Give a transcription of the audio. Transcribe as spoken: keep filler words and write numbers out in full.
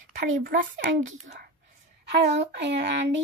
Patty breath and giggled. Hello, I am Andy.